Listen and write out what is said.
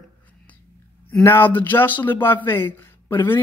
Now the just shall live by faith, but if any